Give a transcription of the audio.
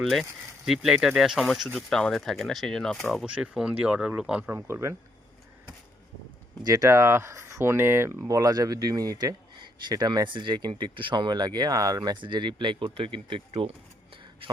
করলে রিপ্লাইটা দেওয়ার সময় সুযোগটা আমাদের থাকে না, সেই জন্য আপনারা অবশ্যই ফোন দিয়ে অর্ডারগুলো কনফার্ম করবেন। যেটা ফোনে বলা যাবে 2 মিনিটে, সেটা মেসেজে কিন্তু একটু সময় লাগে, আর মেসেজে রিপ্লাই করতেও কিন্তু একটু।